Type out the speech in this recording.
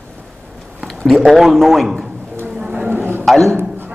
The all-knowing.